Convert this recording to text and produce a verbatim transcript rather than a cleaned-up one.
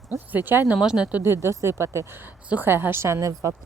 Ну, звичайно, можна туди досипати сухе гашене.